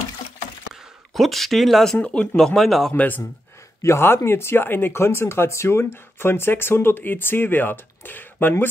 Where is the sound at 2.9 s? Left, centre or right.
Left.